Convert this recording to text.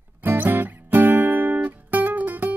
(no speech)